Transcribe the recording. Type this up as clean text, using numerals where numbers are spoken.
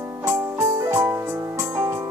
(no speech)